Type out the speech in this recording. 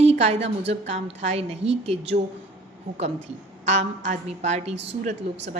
અહીં કાયદા મુજબ કામ થાય, નહીં કે જો હુકમથી. આમ આદમી પાર્ટી સુરત લોકસભા.